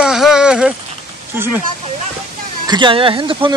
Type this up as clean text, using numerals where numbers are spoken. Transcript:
조심해. 그게 아니라 핸드폰을.